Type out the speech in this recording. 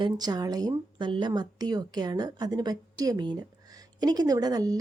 ചാളയും നല്ല മത്തിയും ഒക്കെയാണ് അതിന് പറ്റിയ മീൻ. എനിക്കിന്നിവിടെ നല്ല